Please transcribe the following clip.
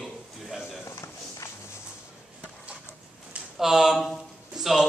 You have that. So.